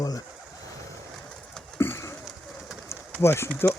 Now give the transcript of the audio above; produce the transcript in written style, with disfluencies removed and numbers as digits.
Ale właśnie to.